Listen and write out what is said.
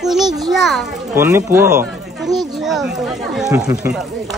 କୁନି ଝିଅ। କୁନି ପୁଅ। କୁନି ଝିଅ।